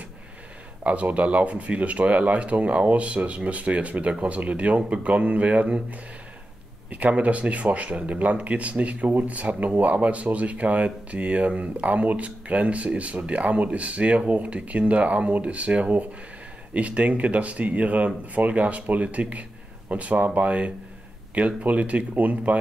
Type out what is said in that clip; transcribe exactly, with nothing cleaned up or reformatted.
Also da laufen viele Steuererleichterungen aus. Es müsste jetzt mit der Konsolidierung begonnen werden. Ich kann mir das nicht vorstellen. Dem Land geht's nicht gut, es hat eine hohe Arbeitslosigkeit, die ähm, Armutsgrenze ist, die Armut ist sehr hoch, die Kinderarmut ist sehr hoch. Ich denke, dass die ihre Vollgaspolitik, und zwar bei Geldpolitik und bei